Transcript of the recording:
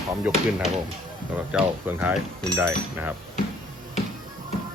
พร้อมยกขึ้นครับผมสำหรับเจ้าเฟืองท้ายฮุนไดนะครับ